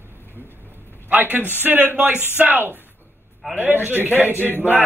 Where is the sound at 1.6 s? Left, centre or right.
Right.